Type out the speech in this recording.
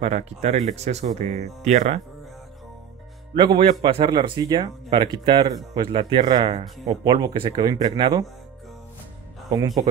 para quitar el exceso de tierra. Luego voy a pasar la arcilla para quitar pues la tierra o polvo que se quedó impregnado. Pongo un poco